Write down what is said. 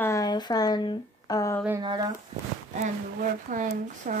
My friend Leonardo, and we're playing some.